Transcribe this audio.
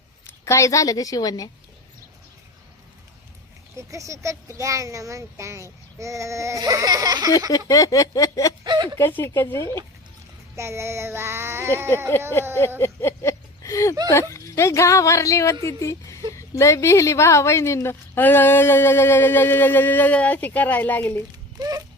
काय झालं ग शिवण्या? ती कशी करते गाणं म्हणताय. कशी कशी? घाबरली होती ती, लय बिहली भावा बहिणींना, अशी करायला लागली.